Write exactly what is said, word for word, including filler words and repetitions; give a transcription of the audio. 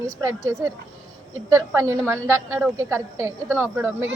Spread చేశారు. ఇద్దరు పన్నెండు మంది అంటున్నాడు, ఓకే కరెక్టే. ఇతను ఒక్కడు మిగతా.